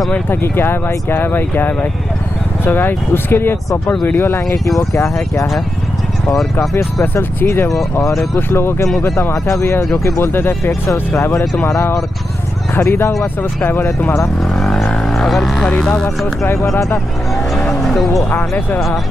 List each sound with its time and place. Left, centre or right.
0.1 s speech: left
4.9 s speech: left
7.2 s speech: left
14.5 s vehicle: centre
15.6 s speech: centre
16.4 s speech: left
17.6 s music: centre